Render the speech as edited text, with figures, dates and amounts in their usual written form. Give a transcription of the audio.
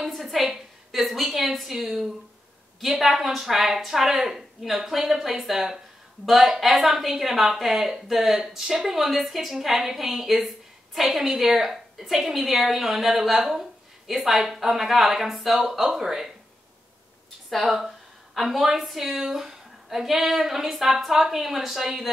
To take this weekend to get back on track, try to, you know, clean the place up. But as I'm thinking about that, the chipping on this kitchen cabinet paint is taking me there, you know, another level. It's like, oh my God, like I'm so over it. So I'm going to, again, let me stop talking. I'm going to show you the